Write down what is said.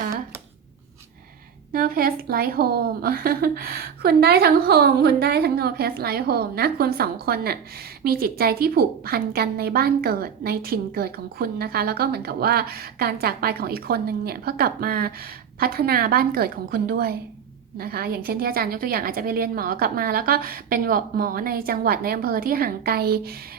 No place like home คุณได้ทั้ง home คุณได้ทั้ง no place like home นะ คุณสองคนน่ะมีจิตใจที่ผูกพันกันในบ้านเกิดในถิ่นเกิดของคุณนะคะ แล้วก็เหมือนกับว่าการจากไปของอีกคนนึงเนี่ยเพื่อกลับมาพัฒนาบ้านเกิดของคุณด้วย นะคะ อย่างเช่นที่อาจารย์ยกตัวอย่างอาจจะไปเรียนหมอกลับมา แล้วก็เป็นหมอในจังหวัดในอำเภอที่ห่างไกล